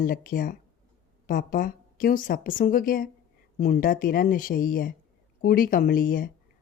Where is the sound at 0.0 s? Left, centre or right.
Left.